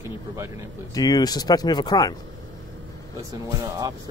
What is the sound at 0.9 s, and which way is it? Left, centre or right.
Speech, centre.